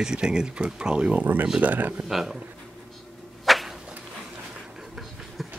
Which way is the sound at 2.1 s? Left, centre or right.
Centre.